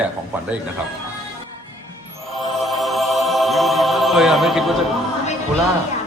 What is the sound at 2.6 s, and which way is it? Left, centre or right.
Music, centre.